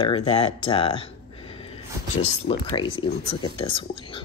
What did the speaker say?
That just look crazy. Let's look at this one.